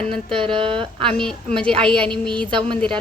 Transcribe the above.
नंतर आम्ही म्हणजे आई आणि मी जाऊ मंदिराला.